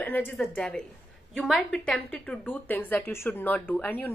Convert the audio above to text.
Energy is the devil. You might be tempted to do things that you should not do, and you